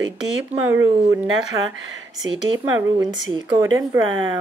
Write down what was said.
Deep Maroon นะคะ สี Deep Maroon สี Golden Brown.